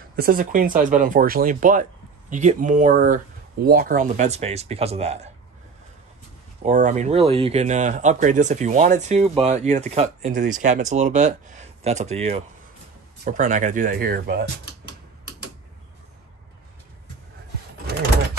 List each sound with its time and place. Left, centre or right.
0.1 s speech: right
6.6 s speech: centre